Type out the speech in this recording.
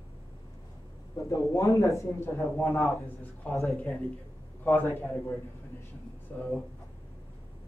But the one that seems to have won out is this quasi-category definition. So.